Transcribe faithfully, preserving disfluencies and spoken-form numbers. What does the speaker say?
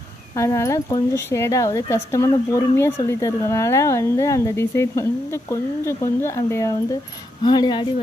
அதனால் கொஞ்சம் ஷேடாகுது. கஷ்டமான பொறுமையாக சொல்லி தரதுனால வந்து அந்த டிசைன் வந்து கொஞ்சம் கொஞ்சம் அந்த வந்து ஆடி ஆடி.